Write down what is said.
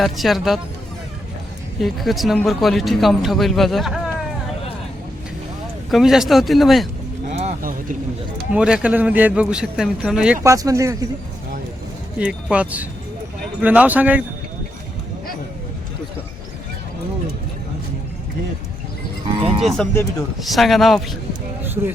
चार चार दात, एकच नंबर क्वालिटी, कामठा बैल बाजार. कमी जास्त होतील ना भैया? होतील कमी जास्त. मोऱ्या कलरमध्ये आहेत, बघू शकता मित्रांनो. 1.5 म्हणले का किती? 1.5. आपलं नाव सांगा एकदा. त्यांचे समदे बी ढोर. सांगा नाव आपलं.